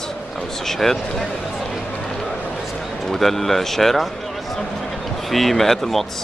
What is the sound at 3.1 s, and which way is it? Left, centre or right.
Speech, centre.